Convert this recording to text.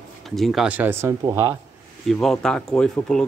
De encaixar é só empurrar e voltar a coifa pro lugar.